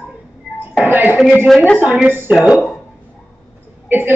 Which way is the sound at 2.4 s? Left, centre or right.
Centre.